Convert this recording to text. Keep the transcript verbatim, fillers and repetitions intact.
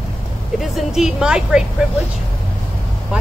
It is indeed my great privilege, my